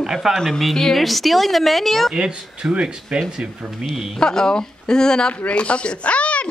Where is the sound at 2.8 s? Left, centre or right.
Right; by 4.2 s centre.